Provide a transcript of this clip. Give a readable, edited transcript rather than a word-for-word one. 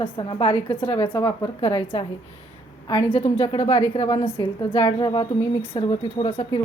असताना बारीकच रव्याचा वापर करायचा आहे. आणि जर तुमच्याकडे बारीक रवा नसेल तर जाड रवा तुम्ही मिक्सरवरती थोडासा फिरवून.